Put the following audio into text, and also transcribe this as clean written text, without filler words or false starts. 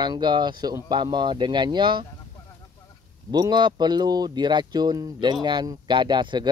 Serangga seumpama dengannya, bunga perlu diracun dengan kadar segera.